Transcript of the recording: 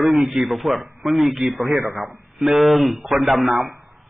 ไม่มีกี่ประเภทไม่มีกี่ประเภทหรอกครับหนึ่งคนดำน้ำ